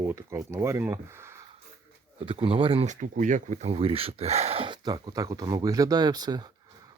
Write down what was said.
Така от наварена. Таку наварену штуку, як ви там вирішите. Так, отак от воно виглядає все.